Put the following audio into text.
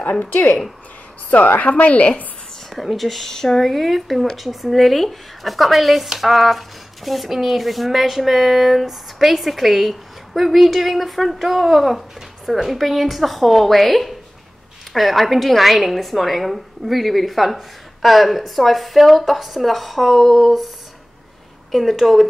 I'm doing. So I have my list. Let me just show you. I've been watching some Lily. I've got my list of things that we need with measurements. Basically, we're redoing the front door. So let me bring you into the hallway. I've been doing ironing this morning. I'm really, really fun. So I filled some of the holes in the door with